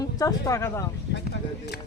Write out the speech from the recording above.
50 টাকা দাম।